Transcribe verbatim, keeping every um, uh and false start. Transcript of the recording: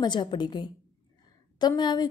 મજા પડી ગઈ. તમે આવી.